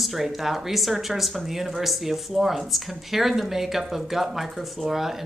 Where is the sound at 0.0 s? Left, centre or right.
Centre.